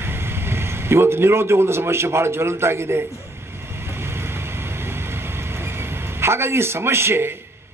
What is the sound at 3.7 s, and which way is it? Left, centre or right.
Vehicle, right.